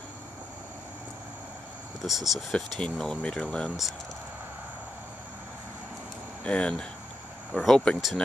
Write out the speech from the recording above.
But this is a 15 millimeter lens. And we're hoping to